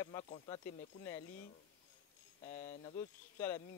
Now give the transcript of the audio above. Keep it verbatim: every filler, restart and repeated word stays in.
Ma contrat te, mais kuna yali nazosala mingi.